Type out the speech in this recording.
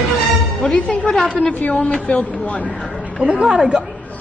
What do you think would happen if you only filled one? Oh my god, I got...